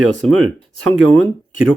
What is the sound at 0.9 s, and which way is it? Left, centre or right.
Speech, right.